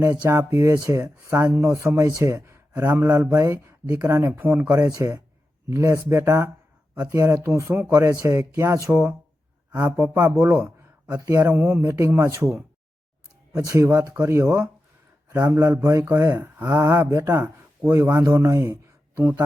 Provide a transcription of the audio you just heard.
ચા પીવે છે. સાંજનો સમય છે. રામલાલભાઈ દીકરાને ફોન કરે છે. નિલેશ બેટા, અત્યારે તું શું કરે છે? ક્યાં છો? હા પપ્પા, બોલો. અત્યારે હું મીટિંગમાં છું, પછી વાત કરીએ હો. રામલાલભાઈ કહે, હા હા બેટા, કોઈ વાંધો નહીં, તું.